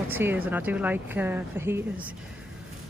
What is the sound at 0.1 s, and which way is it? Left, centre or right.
Speech, centre.